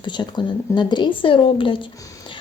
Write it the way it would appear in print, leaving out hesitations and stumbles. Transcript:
Спочатку надрізи роблять.